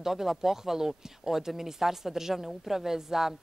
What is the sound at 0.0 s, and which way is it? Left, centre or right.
Speech, centre.